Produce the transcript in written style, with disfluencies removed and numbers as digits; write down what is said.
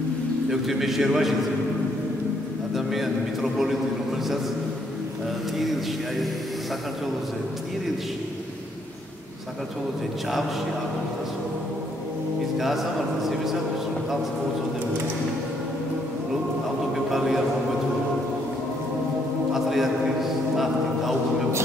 ექვთიმე შერვაშიძე, ადამიანი, მიტროპოლიტი, რომელსაც ტირილში, აი საქართველოზე ტირილში, საქართველოზე ჯავში არ მოხდა სული. ის გაასამართლეს იმისათვის, რომ ხალხს მოუწოდებდა, რომ ავტოკეფალია მოგვეთხოვა, პატრიარქის ტახტი გაუქმებულა.